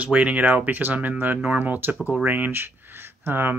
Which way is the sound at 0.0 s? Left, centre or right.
Right.